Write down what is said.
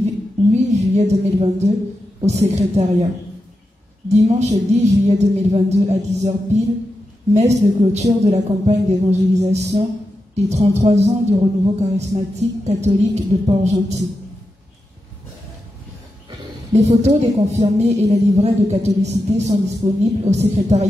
8 juillet 2022 au secrétariat. Dimanche 10 juillet 2022 à 10h pile, messe de clôture de la campagne d'évangélisation des 33 ans du renouveau charismatique catholique de Port-Gentil. Les photos des confirmés et les livrets de catholicité sont disponibles au secrétariat.